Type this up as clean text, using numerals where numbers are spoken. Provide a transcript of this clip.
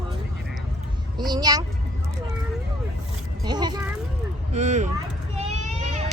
หญิงยัง อืม